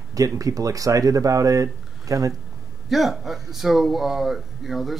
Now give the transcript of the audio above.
Getting people excited about it, kind of. Yeah. So, you know, there's